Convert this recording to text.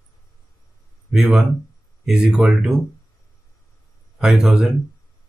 V1 is equal to 5000.